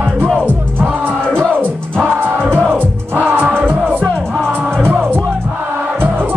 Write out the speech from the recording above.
High roll, high roll, high roll, high roll, high roll, what?